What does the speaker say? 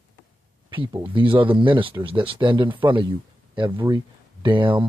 People, these are the ministers that stand in front of you every damn